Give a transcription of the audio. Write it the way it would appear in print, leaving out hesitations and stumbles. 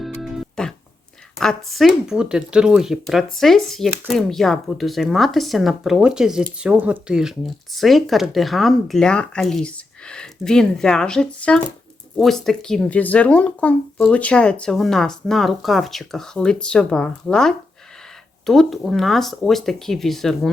Так, а це буде другий процес, яким я буду займатися на протязі цього тижня. Це кардиган для Аліси. Він в'яжеться ось таким візерунком. Получається, у нас на рукавчиках лицьова гладь. Тут у нас ось такий візерунок.